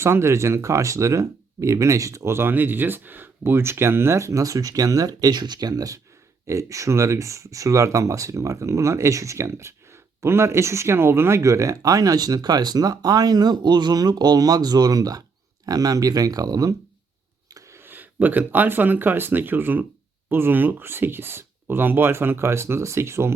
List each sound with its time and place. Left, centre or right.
0.0 s speech: right
6.5 s speech: right
17.7 s speech: right